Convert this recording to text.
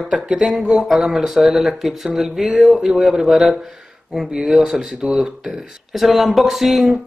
Que tengo, háganmelo saber en la descripción del video y voy a preparar un video a solicitud de ustedes. Ese era el unboxing.